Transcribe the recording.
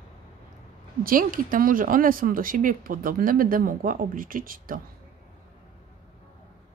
Dzięki temu, że one są do siebie podobne, będę mogła obliczyć to.